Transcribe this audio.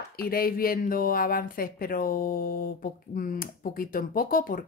Iréis viendo avances, pero poquito en poco, porque